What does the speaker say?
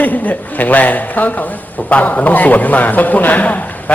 แข็งแรง เขา ถูกป่ะมันต้องสวนขึ้นมา สักครู่นะ